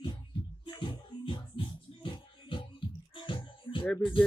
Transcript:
APJ.